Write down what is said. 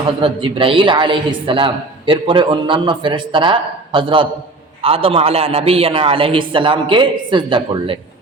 হযরত জিব্রাইল আলাইহিস সালাম। এরপরে অন্যান্য ফেরেশতারা হযরত আদম আলা নবিয়ানা আলাইহিস সালামকে সিজদা করলেন।